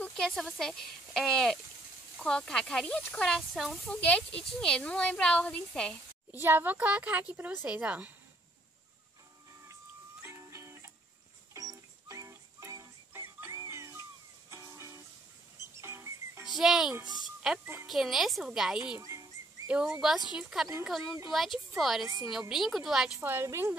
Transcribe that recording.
Que é só você colocar carinha de coração, foguete e dinheiro. Não lembro a ordem certa. Já vou colocar aqui pra vocês, ó. Gente, é porque nesse lugar aí eu gosto de ficar brincando do lado de fora, assim. Eu brinco do lado de fora, brinco do